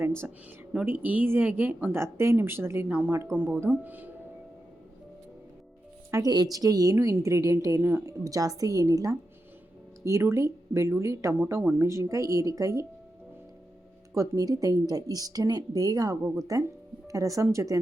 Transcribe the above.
Friends. ನೋಡಿ, ಈಸಿಯಾಗಿ ಒಂದು 10 ನಿಮಿಷದಲ್ಲಿ ನಾವು ಮಾಡ್ಕೊಬೋದು. ಹಾಗೆ ಹೆಚ್ಚಿಗೆ ಏನು ಇಂಗ್ರೀಡಿಯೆಂಟ್ ಏನು ಜಾಸ್ತಿ ಏನಿಲ್ಲ. ಈರುಳ್ಳಿ, ಬೆಳ್ಳುಳ್ಳಿ, ಟೊಮೊಟೊ, ಒಣಮೆಣ್ಸಿನ್ಕಾಯಿ, ಹೀರೆಕಾಯಿ, ಕೊತ್ತಂಬರಿ, ತೆಂಗಿನಕಾಯಿ ಇಷ್ಟೇ. ಬೇಗ ಆಗೋಗುತ್ತೆ ರಸಮ್ ಜೊತೆ.